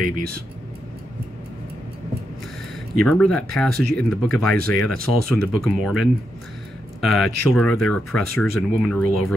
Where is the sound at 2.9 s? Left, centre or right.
Centre.